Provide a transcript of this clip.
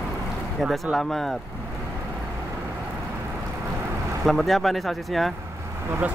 Ya ada selamat. Selamatnya apa nih sosisnya? 15.